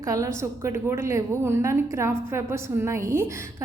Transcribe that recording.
Colours ఒక్కటి కూడా లేవు. ఉండడానికి క్రాఫ్ట్ పేపర్స్ ఉన్నాయి.